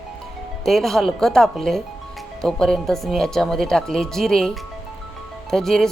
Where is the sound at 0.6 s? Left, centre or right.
Centre.